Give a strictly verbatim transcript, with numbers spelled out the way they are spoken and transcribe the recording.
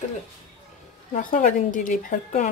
الآخر غادي ندير ليه بحال هكا.